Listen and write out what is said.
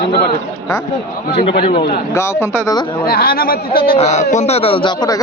हा, गाव कोणता आहे दादा? कोणता आहे दादा? जाफर आहे का?